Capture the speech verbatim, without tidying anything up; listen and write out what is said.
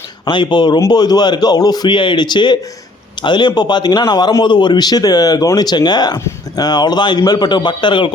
ஆனால் இப்போது ரொம்ப இதுவாக இருக்குது, அவ்வளோ ஃப்ரீ ஆகிடுச்சு. அதுலேயும் இப்போ பார்த்தீங்கன்னா நான் வரும்போது ஒரு விஷயத்தை கவனிச்சேங்க. அவ்வளோதான், இது மேல்பட்ட பக்தர்கள்.